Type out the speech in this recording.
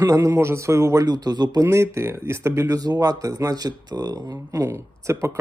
Вона не може свою валюту зупинити і стабілізувати, значить, ну, це поки.